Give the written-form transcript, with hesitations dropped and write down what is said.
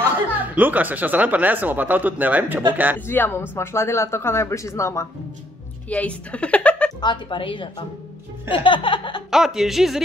Luka se še zraven prinesemo, pa to tudi ne vem, če bo kaj. Z Liamom sva šla delat to, kar najboljši znama. Je isto. A ti pa reže tam. A ti je že.